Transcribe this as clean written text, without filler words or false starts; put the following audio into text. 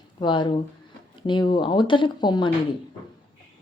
వారు, నీవు అవతలికి పొమ్మనిరి.